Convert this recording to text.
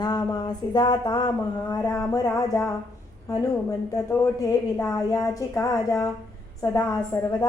धामासी जाता महाराम राजा, हनुमंत तो ठेविला याची काजा. सदा सर्वदा.